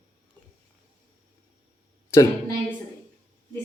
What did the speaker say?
चल. नाही दिसत आहे.